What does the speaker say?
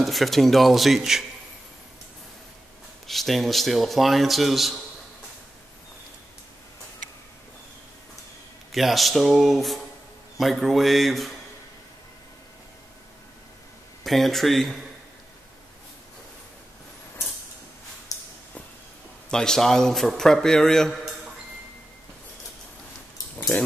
To $15 each. Stainless steel appliances, gas stove, microwave, pantry, nice island for prep area. Okay,